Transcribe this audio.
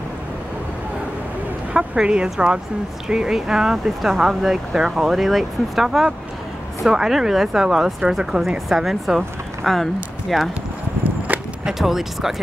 How pretty is Robson Street right now? They still have like their holiday lights and stuff up. So I didn't realize that a lot of the stores are closing at 7. So yeah, I totally just got kicked.